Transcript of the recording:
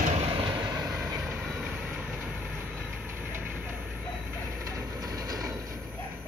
(no speech)